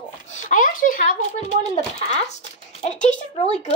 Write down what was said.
I actually have opened one in the past, and it tasted really good.